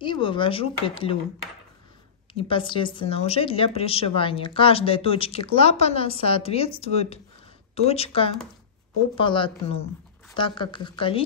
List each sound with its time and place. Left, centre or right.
0.0 s speech: centre
2.3 s speech: centre